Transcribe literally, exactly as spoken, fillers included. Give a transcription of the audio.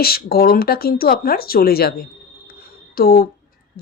বেশ গরমটা কিন্তু আপনার চলে যাবে। তো।